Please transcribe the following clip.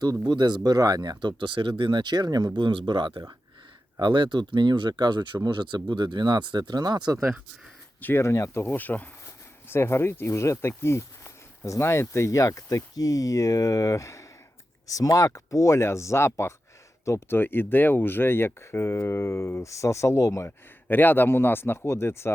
Тут буде збирання. Тобто середина червня ми будемо збирати. Але тут мені вже кажуть, що може, це буде 12-13 червня, того що все горить і вже такий, знаєте, як такий смак поля, запах. Тобто іде вже як со соломи. Рядом у нас знаходиться.